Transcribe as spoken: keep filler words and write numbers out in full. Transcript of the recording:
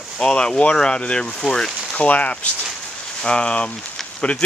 All that water out of there before it collapsed. Um, but it